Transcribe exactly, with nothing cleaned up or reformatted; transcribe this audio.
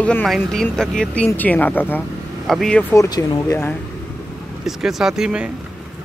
उन्नीस तक ये तीन चेन आता था, अभी ये फोर चेन हो गया है। इसके साथ ही में।